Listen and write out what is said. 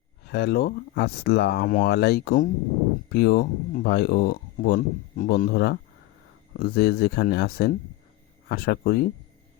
Hello, আসসালামু আলাইকুম প্রিয় ভাই ও বোন বন্ধুরা, যে যেখানে আছেন আশা করি।